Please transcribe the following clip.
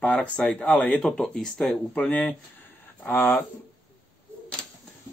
Parkside, ale je to to isté úplne. A